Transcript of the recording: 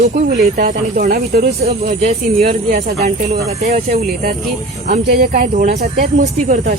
लोकूय उलयतात आनी धोणा भितरूच जे सिनियर जे आसा, जाणटे लोक आसा, ते अशे उलयतात की आमचे जे कांय धोण आसा तेच मस्ती करता.